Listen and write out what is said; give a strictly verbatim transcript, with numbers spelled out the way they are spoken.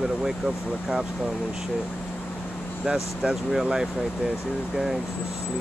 Better wake up for the cops come and shit. That's that's real life right there. See this guy? He's just sleeping.